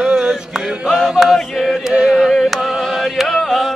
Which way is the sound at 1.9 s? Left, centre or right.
Centre.